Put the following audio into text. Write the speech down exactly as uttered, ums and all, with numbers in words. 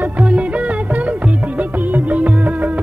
Kon rasam tepe kidinya.